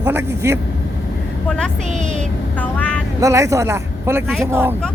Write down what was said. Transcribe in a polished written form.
คนละกี่คลิป คนละ4ต่อวัน แล้วไลฟ์สดล่ะ คนละกี่ชั่วโมง ไลฟ์สดก็